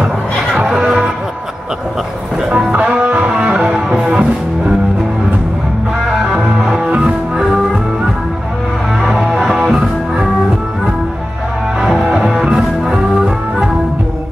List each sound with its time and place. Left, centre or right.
0.7 s music: centre
2.5 s music: centre
6.0 s music: centre
6.4 s music: centre
9.0 s music: centre
11.8 s music: centre